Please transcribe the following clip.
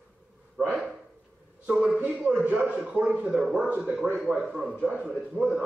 Right? So when people are judged according to their works at the great white throne judgment, it's more than